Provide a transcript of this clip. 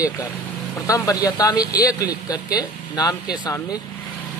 देकर प्रथम वरीयता में 1 लिख करके नाम के सामने।